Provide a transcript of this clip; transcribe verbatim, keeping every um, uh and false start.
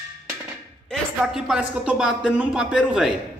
Esse daqui parece que eu tô batendo num papeiro velho.